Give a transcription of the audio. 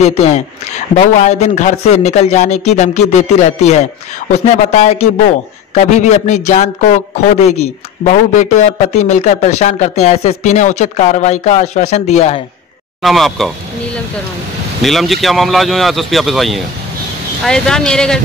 देते हैं। बहू आए दिन घर से निकल जाने की धमकी देती रहती है। उसने बताया कि वो कभी भी अपनी जान को खो देगी। बहू, बेटे और पति मिलकर परेशान करते हैं। एसएसपी ने उचित कार्रवाई का आश्वासन दिया है। नाम है आपका? नीलम शर्मा। नीलम जी, क्या मामला जो यहाँ एसएसपी ऑफिस आई है? अरे साहब, मेरे घर।